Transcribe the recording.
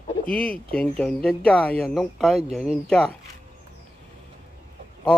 Ib ces ncaws ncaj ncaj, yog noob qaib ncaws ncaj ncaj.